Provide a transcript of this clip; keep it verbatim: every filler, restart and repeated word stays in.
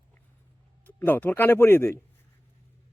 দাও, তোমার কানে পরিয়ে দেই।